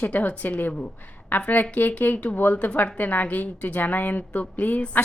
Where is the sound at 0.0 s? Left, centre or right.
Left.